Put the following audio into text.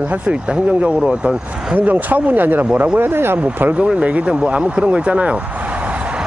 할 수 있다. 행정적으로 어떤 행정 처분이 아니라 뭐라고 해야 되냐, 뭐 벌금을 매기든 뭐 아무 그런 거 있잖아요.